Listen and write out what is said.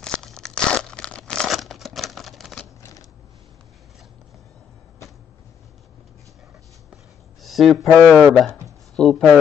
Superb. Superb.